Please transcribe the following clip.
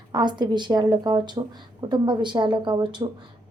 ఆస్తి విషయాలలో కావచ్చు, కుటుంబ విషయాల్లో కావచ్చు.